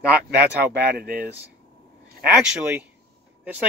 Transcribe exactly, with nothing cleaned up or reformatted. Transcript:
Not that's how bad it is. Actually, this thing.